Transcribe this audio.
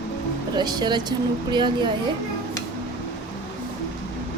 रश्श्याला छान उकळी आली आहे.